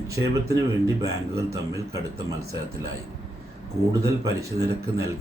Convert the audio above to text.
നിക്ഷേപത്തിന് വേണ്ടി ബാങ്കുകൾ തമ്മിൽ കടുത്ത മത്സരത്തിലായി. കൂടുതൽ പലിശനിരക്ക്.